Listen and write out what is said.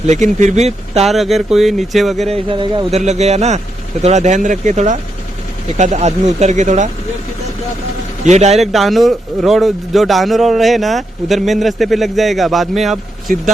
लेकिन फिर भी तार अगर कोई नीचे वगैरह ऐसा रहेगा, उधर लग गया ना, तो थोड़ा ध्यान रख के, थोड़ा एक आध आदमी उतर के थोड़ा। ये डायरेक्ट डहाणू रोड, जो डहाणू रोड है ना, उधर मेन रास्ते पे लग जाएगा। बाद में आप सीधा।